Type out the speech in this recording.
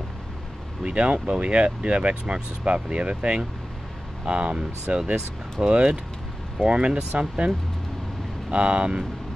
We don't, but we do have X marks the spot for the other thing. So this could form into something.